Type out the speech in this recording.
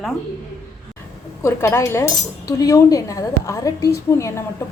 ஒரு கடாயில் துளியோண்டு எண்ணெய், அதாவது அரை டீஸ்பூன் எண்ணெய் மட்டும்.